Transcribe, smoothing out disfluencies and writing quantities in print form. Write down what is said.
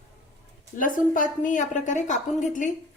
लसूण पात मी या प्रकारे कापून घेतली.